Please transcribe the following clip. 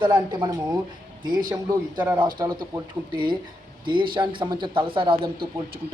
అంటే మనము దేశంలో ఇతర రాష్ట్రాలతో పోల్చుకుంటే, దేశానికి సంబంధించిన తలసరి ఆదాయంతో పోల్చుకుంటే.